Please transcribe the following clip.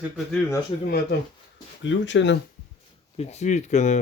Петрівна, а що ти у мене там включено? Підсвітка не.